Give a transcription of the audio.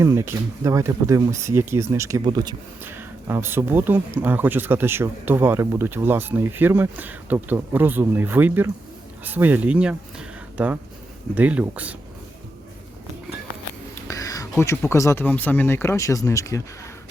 Цінники. Давайте подивимось, які знижки будуть в суботу. Хочу сказати, що товари будуть власної фірми, тобто розумний вибір, своя лінія та делюкс. Хочу показати вам самі найкращі знижки.